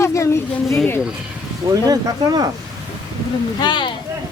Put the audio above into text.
ওই না কাঁচা মাছ। হ্যাঁ।